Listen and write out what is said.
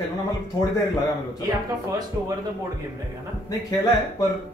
खेलूंगा, मतलब थोड़ी देर लगा मेरे को। ये आपका first over the board game रहेगा ना? नहीं, खेला है पर।